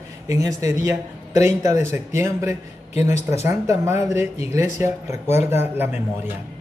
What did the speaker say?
En este día 30 de septiembre que nuestra Santa Madre Iglesia recuerda la memoria.